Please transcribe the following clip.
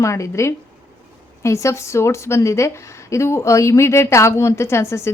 ಮಾಡಿದ್ರಿ. ಏಸ್ ಆಫ್ ಸೋರ್ಡ್ಸ್ ಬಂದಿದೆ. ಇದು ಇಮಿಡಿಯೇಟ್ ಆಗುವಂಥ ಚಾನ್ಸಸ್.